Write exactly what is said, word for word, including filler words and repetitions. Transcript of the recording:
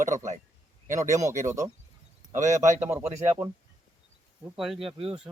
Butterfly એનો demo કર્યો હતો. હવે ભાઈ, તમારો પરિચય આપો ને. રૂપાલી પિયુષ.